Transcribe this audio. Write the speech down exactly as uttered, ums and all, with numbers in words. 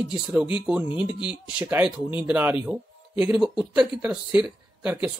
जिस रोगी को नींद की शिकायत हो, नींद ना आ रही हो, अगर वो उत्तर की तरफ सिर करके।